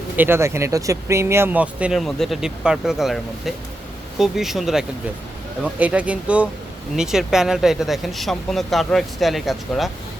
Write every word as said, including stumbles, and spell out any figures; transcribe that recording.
এটা দেখেন, এটা হচ্ছে প্রিমিয়াম মসলিনের মধ্যে, এটা ডিপ পার্পল কালারের মধ্যে, খুবই সুন্দর একটা ড্রেস। এবং এটা কিন্তু নিচের প্যানেলটা, এটা দেখেন, সম্পূর্ণ কাটওয়ার্ক স্টাইলের কাজ করা।